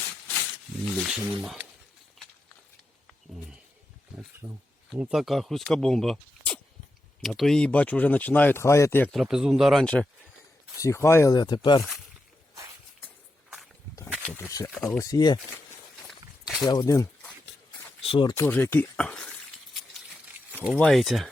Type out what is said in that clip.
Більше нема. Так що, ну така хуська бомба. А то її, бачу, вже починають хаяти, як трапезунда раніше всі хаяли, а тепер. Так, що тут ще? А ось є ще один сорт теж, який ховається.